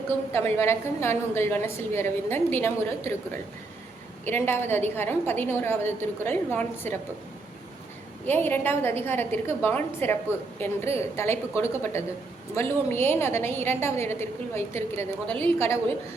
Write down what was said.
தமிழ் வணக்கம். நான் உங்கள் வனசெல்வி அரவிந்தன். தினம் ஒரு திருக்குறள். இரண்டாவது அதிகாரம் 11வது திருக்குறள், வான் சிறப்பு. ஏன் இரண்டாவது அதிகாரத்திற்கு வான் சிறப்பு என்று தலைப்பு கொடுக்கப்பட்டது? வள்ளுவம் ஏன் அதனை இரண்டாவது இடத்திற்குள் வைத்திருக்கிறது? முதலில் கடவுள்.